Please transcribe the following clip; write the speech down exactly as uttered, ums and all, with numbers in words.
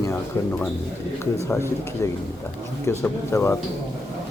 건너갔는지 그 사실이 기적입니다. 주께서 붙잡아.